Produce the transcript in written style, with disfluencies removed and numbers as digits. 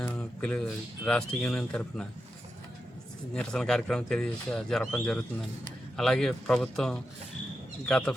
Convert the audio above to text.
రాష్ట్ర యూనియన్ తరఫున నిరసన కార్యక్రమం తెలియజేసి జరపడం జరుగుతుందని. అలాగే ప్రభుత్వం గత